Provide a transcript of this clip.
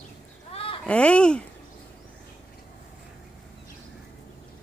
Hein?